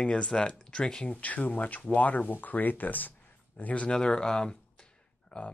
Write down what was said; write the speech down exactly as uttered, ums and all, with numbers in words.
Is that drinking too much water will create this. And here's another um, um,